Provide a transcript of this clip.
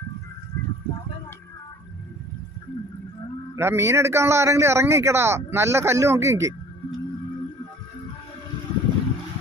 എടാ മീൻ എടുക്കാനുള്ള ആരെങ്കിലും ഇറങ്ങിക്കടാ, നല്ല കല്ല് നോക്കി നിക്ക്.